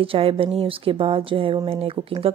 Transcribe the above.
चाय बनी, उसके बाद जो है वो मैंने कुकिंग का।